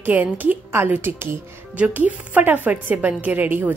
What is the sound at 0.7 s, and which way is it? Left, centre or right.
Speech, right.